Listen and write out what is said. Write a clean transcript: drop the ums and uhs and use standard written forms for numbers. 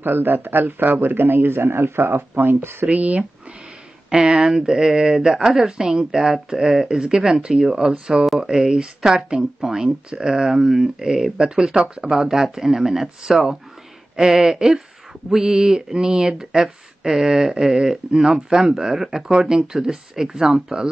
That alpha, we're going to use an alpha of 0.3. And the other thing that is given to you also a starting point, but we'll talk about that in a minute. So if we need F November, according to this example,